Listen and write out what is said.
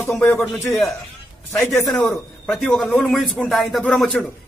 91 నుంచి స్ట్రైక్ చేస్తూనే ప్రతి ఒక్క లోన్ ముయించుకుంటా ఇంత దూరం వచ్చిండు.